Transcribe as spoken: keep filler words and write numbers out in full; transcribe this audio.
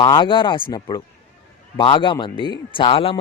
బాగా రాసినప్పుడు బాగా మంది చాలా.